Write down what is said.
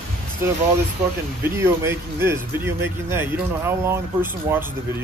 Instead of all this fucking video making this, video making that. You don't know how long the person watches the video.